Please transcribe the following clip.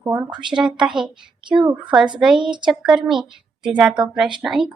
कौन खुश रहता है? क्यों फंस गई इस चक्कर में? तिचा तो प्रश्न.